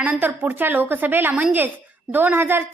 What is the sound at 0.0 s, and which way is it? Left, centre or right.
A woman's voice, right.